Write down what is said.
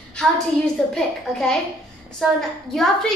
How to use the pick, okay? So you have to